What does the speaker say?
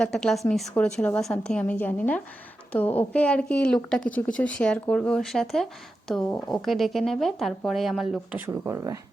একটা class miss করেছিল বা সামথিং, আমি জানি না। তো ওকে আর কি লুকটা কিছু কিছু শেয়ার করবে ওর সাথে, তো ওকে ডেকে নেবে, তারপরে আমার লুকটা শুরু করবে।